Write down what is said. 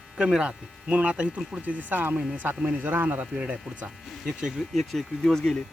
कमी राहते. म्हणून आता इथून पुढचे जे 6 महिने 7 महिने जे राहणारा पिरियड आहे पुढचा, 121 दिवस गेले.